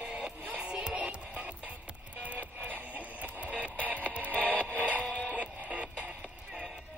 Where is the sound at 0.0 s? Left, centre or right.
Centre.